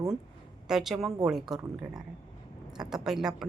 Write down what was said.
त्याचे मग गोळे करून घेणार आहे. आता पहिला आपण.